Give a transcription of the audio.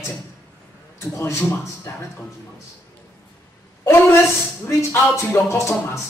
To consumers, direct consumers. Always reach out to your customers.